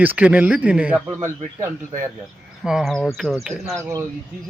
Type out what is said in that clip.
తీసుకుని వెళ్ళి దీన్ని డబ్బులు మళ్ళీ పెట్టి అంట్లు తయారు చేస్తాం. ఆహా, ఓకే ఓకే. నాకు ఈ తీసి.